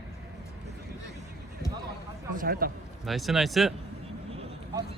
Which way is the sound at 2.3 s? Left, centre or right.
Right.